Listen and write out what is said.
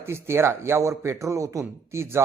3813 यावर पेट्रोल ओतून ती.